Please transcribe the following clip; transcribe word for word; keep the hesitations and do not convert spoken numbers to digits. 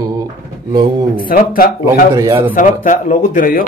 Loogu sababta loogu dirayo Aadan Barre? Sababta loogu dirayo.